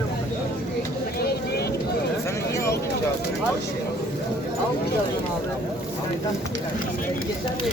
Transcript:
Sen niye aldın kağıdı? Almayacağım abi.